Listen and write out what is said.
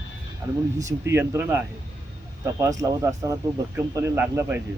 आणि म्हणून ही शेवटी यंत्रणा आहे, तपास लावत असताना तो भक्कमपणे लागला पाहिजे.